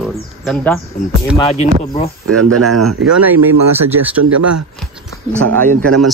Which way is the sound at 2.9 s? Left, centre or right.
Right.